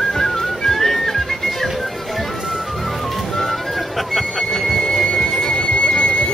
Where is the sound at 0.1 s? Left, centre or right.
Centre.